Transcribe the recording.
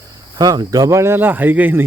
हां, गबाळ्याला हायगाई नाही.